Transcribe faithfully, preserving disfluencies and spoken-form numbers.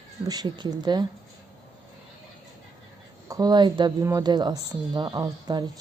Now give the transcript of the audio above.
Bu şekilde. Kolay da bir model aslında altlar.